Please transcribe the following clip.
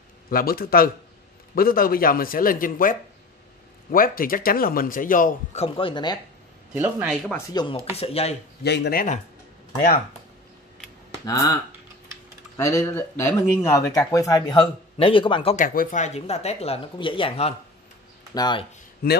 Là bước thứ tư. Bước thứ tư bây giờ mình sẽ lên trên web. Web thì chắc chắn là mình sẽ vô không có internet. Thì lúc này các bạn sẽ dùng một cái sợi dây, dây internet nè, thấy không? Đó. Để mà nghi ngờ về card wifi bị hư. Nếu như các bạn có card wifi thì chúng ta test là nó cũng dễ dàng hơn. Rồi, nếu